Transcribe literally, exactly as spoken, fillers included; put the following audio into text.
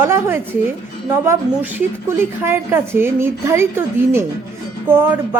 বলা হয়েছে, নবাব মুর্শিদ কুলি খাঁয়ের কাছে নির্ধারিত দিনে কর।